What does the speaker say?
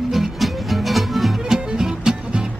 (no speech)